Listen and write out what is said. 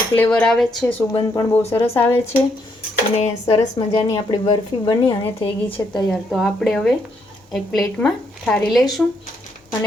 Flavour આવે છે, સુગંધ પણ બહુ સરસ આવે છે અને સરસ મજાની આપણી બરફી બની અને થઈ ગઈ છે તૈયાર. તો આપણે હવે એક પ્લેટમાં ઠારી લઈશું. અને